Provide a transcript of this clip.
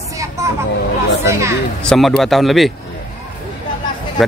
2 tahun lebih. Semua 2 tahun lebih.